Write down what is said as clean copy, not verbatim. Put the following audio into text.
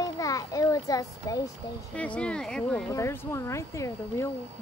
That it was a space station. Cool. Well, there's one right there, the real.